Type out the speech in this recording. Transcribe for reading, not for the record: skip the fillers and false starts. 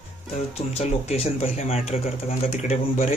तर तुमचं लोकेशन पहिले मॅटर करतं, कारण का तिकडे पण बरेच.